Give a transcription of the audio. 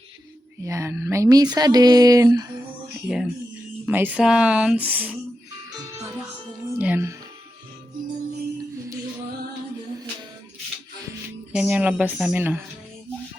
Ayan, may misa din. Ayan. May sounds. Ayan. Yan yung labas namin, oh.